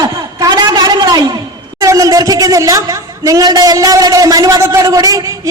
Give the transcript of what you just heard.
കാലാകാലങ്ങളായി. ഒന്നും ദീർഘിക്കുന്നില്ല. നിങ്ങളുടെ എല്ലാവരുടെയും അനുവാദത്തോടു കൂടി.